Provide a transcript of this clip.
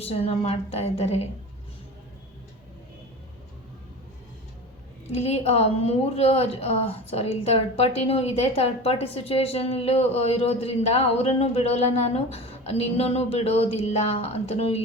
ಮಾಡ್ತಾ ಇದ್ದಾರೆ. ಇಲ್ಲಿ ಮೂರು, ಸಾರಿ, ಇಲ್ಲಿ ಥರ್ಡ್ ಪಾರ್ಟಿನೂ ಇದೆ. ಥರ್ಡ್ ಪಾರ್ಟಿ ಸಿಚುವೇಶನಲ್ಲೂ ಇರೋದ್ರಿಂದ ಅವರನ್ನು ಬಿಡೋಲ್ಲ ನಾನು, ನಿನ್ನನ್ನು ಬಿಡೋದಿಲ್ಲ ಅಂತಲೂ.